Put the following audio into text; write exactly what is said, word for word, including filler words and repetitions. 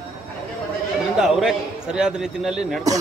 ಅದರಿಂದ ಅವರೇ ಸರಿಯಾದ ರೀತಿಯಲ್ಲಿ ನಡ್ಕೊಂಡು.